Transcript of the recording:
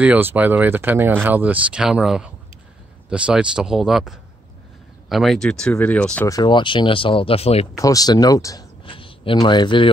Videos, by the way, depending on how this camera decides to hold up. I might do two videos, so if you're watching this, I'll definitely post a note in my video.